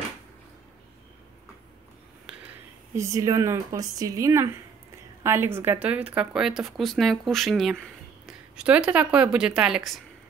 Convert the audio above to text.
Из зеленого пластилина Алекс готовит какое-то вкусное кушанье. Что это такое будет, Алекс?